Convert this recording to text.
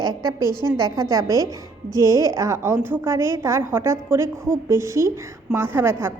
একটা পেশেন্ট দেখা যাবে যে অন্ধকারে তার হঠাৎ করে খুব বেশি মাথা ব্যথা।